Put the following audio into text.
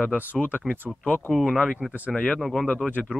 Kada su utakmice u toku, naviknete se na jednog, onda dođe drugi.